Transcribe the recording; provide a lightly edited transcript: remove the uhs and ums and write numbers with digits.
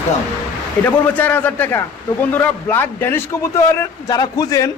এটা পড়বে 4000 টাকা। তো বন্ধুরা, ব্ল্যাক ড্যানিশ কবুতর যারা খুঁজেন।